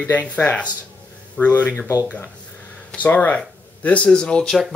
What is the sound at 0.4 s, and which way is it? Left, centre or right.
Speech, left.